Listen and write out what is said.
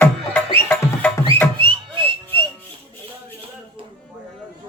எல்லாரும்.